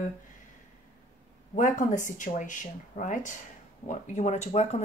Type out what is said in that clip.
work on the situation, right? You wanted to work on the